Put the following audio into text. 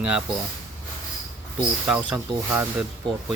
Nga po, 2,204.